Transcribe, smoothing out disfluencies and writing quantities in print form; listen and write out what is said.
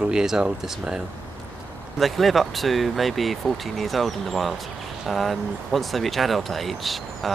Years old, this male. They can live up to maybe 14 years old in the wild. Once they reach adult age,